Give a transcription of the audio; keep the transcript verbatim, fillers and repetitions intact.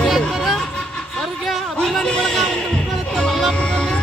ಸರ್ಗೆ ಅಭಿಮಾನಿ ಬಳಗ ಒಂದು ಉಟ್ಕೊಳ್ಳುತ್ತೆ ಮಲ್ಲಾಪುರದಲ್ಲಿ.